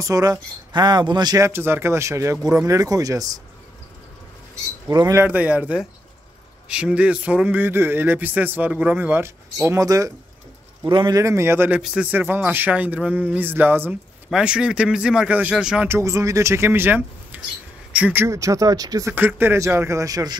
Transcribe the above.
Sonra buna şey yapacağız arkadaşlar ya. Guramileri koyacağız. Guramiler de yerde. Şimdi sorun büyüdü. Lepistes var, gurami var. Olmadı guramileri mi ya da lepistesleri falan aşağı indirmemiz lazım. Ben şurayı bir temizleyeyim arkadaşlar. Şu an çok uzun video çekemeyeceğim. Çünkü çatı açıkçası 40 derece arkadaşlar. Şu